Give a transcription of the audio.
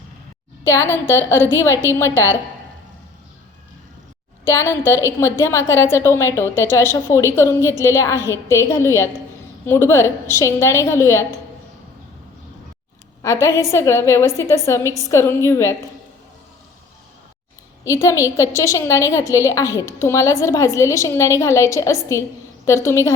त्यानंतर अर्धी वाटी मटार, त्यानंतर एक मध्यम आकाराचा टोमॅटो त्याच्या अशा फोडी करून घेतलेल्या आहेत ते घालूयात. मुठभर शेंगदाणे घालूयात. आता हे सगळं व्यवस्थित असं मिक्स करून घेऊयात. इथं मी कच्चे शेंगदाणे घातलेले आहेत. तुम्हाला जर भाजलेले शेंगदाणे घालायचे असतील तर तुम्ही.